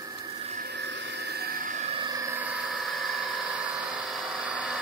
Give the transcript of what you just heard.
(no speech)